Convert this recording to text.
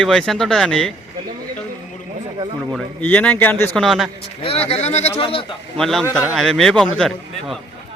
ఈ వయసు ఎంత ఉంటుందండి? 3 3. ఇయ్యనా ఇంకేమైనా తీసుకున్నావన్నా? మళ్ళీ అమ్ముతారా? అదే మేపు అమ్ముతారు.